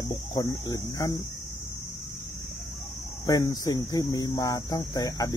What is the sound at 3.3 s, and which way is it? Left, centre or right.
Speech, left.